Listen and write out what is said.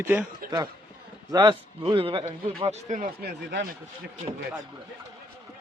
Так. Зараз буде два частини, нас ми з'їдаємо, як не.